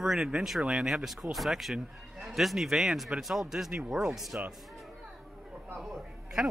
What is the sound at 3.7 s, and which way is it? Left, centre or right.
Speech, centre.